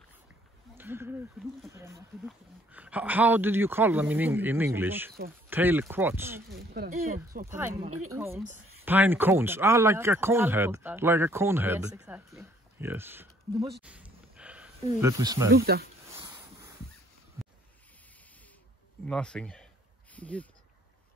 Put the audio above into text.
How did you call them in English? Tail quots. Pine cones. Pine cones. Ah, like a cone head. Like a cone head. Yes, exactly. Yes. Let me smell. Lukta. Nothing. Djupt.